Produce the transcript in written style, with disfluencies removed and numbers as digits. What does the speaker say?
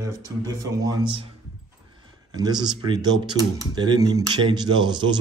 They have two different ones. And this is pretty dope too. They didn't even change those. Those